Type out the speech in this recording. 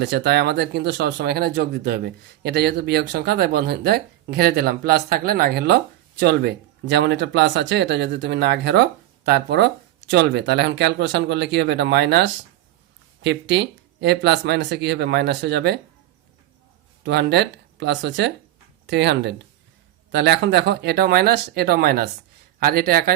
তাই আমাদের কিন্তু সবসময় এখানে যোগ দিতে হবে। এটা যেহেতু বিয়োগ সংখ্যা, তাই বন্ধনীতে ঘিরে দিলাম। প্লাস থাকলে না ঘেরলেও চলবে। যেমন এটা প্লাস আছে, এটা যদি তুমি না ঘেরো তারপরও চলবে। তাহলে এখন ক্যালকুলেশন করলে কী হবে? এটা -50, এ প্লাস মাইনাসে কী হবে? মাইনাস হয়ে যাবে। 200 প্লাস হচ্ছে 300। তাহলে এখন দেখো, এটাও মাইনাস, এটাও মাইনাস, আর এটা একাই।